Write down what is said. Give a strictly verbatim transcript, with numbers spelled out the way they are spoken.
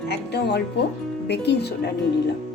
একদম অল্প baking soda নিয়ে নিলাম।